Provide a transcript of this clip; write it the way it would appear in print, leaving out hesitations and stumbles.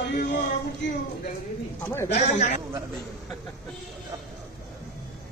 ଆମେ ଏବେ।